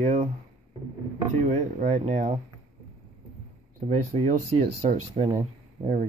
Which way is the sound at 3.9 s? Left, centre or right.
Right.